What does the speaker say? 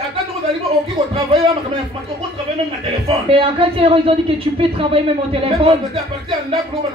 Ata ndenge ozali okoki kotravailler wana makambo ya informatique, okotravailler même na téléphone. Et à Kati, ils ont dit que tu peux travailler même au téléphone. À partir ya ndako.